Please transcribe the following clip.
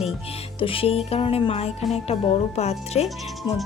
নেই। তো সেই কারণে মা এখানে একটা বড় পাত্রে মধ্যে।